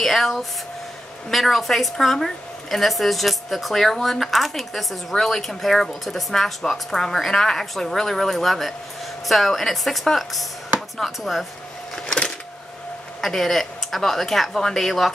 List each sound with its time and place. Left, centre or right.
0.0 s a woman's voice: centre
11.9 s a sound: centre
13.2 s a woman's voice: centre